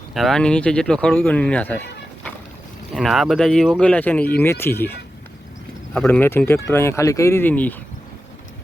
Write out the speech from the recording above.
હવે આની નીચે જેટલો ખડ ઉગ્યો ને ના થાય. અને આ બધા જે ઉગેલા છે ને એ મેથી છે. આપણે મેથીનું ટ્રેક્ટર અહીંયા ખાલી કરી હતી ને એ.